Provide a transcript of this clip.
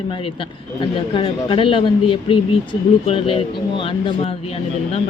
மாதிரி தான். அந்த கடலில் வந்து எப்படி பீச் ப்ளூ கலரில் இருக்குமோ அந்த மாதிரியான இதில் தான்.